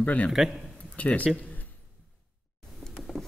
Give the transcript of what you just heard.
Brilliant. Okay. Cheers. Thank you.